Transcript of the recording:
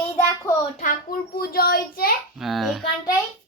এই দেখো ঠাকুর পুজো হয়েছে। হ্যাঁ। এখানটায়।